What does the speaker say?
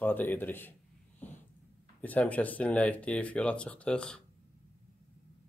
İstifadə edirik. Biz həmişə sizinləyik deyib yola çıxdıq.